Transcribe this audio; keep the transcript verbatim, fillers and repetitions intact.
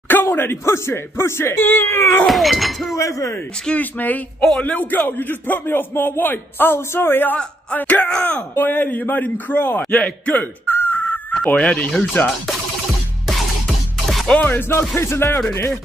Come on, Eddie, push it, push it. Oh, it's too heavy. Excuse me. Oh, little girl, you just put me off my weight. Oh, sorry, I... I... Get out! Oi, Eddie, you made him cry. Yeah, good. Oi, Eddie, who's that? Oh, there's no kids allowed in here.